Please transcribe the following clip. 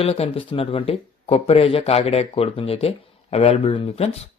కనిపిస్తున్నటువంటి కొప్పరేజ కాకిడాగ కోడిపుంజు అయితే అవైలబుల్ ఉంది ఫ్రెండ్స్.